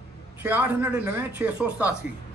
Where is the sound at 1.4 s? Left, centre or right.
Centre.